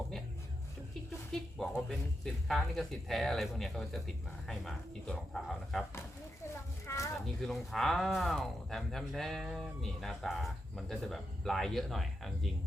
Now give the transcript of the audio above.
เนี้ยจุกจิกจุกจิกบอกว่าเป็นสินค้าลิขสิทธิ์แท้อะไรพวกเนี้ยเขาก็จะติดมาให้มาที่ตัวรองเท้านะครับ นี่คือรองเท้า แต่นี่คือรองเท้าแทมแทมแทมนี่หน้าตามันก็จะแบบลายเยอะหน่อยเอาจริง